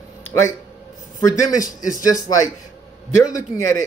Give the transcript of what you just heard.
Like, for them, it's just like they're looking at it.